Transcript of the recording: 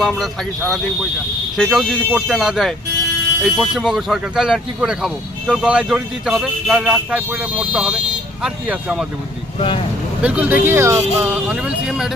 আমরা থাকি সারাদিন পয়সা, সেটাও যদি করতে না দেয় এই পশ্চিমবঙ্গ সরকার, তাহলে আর কি করে খাবো? তোর গলায় দড়ি দিতে হবে, নাহলে রাস্তায় পড়ে মরতে হবে। আর কি আছে আমাদের বুদ্ধি? बिल्कुल, देखिए, honourable CM madam.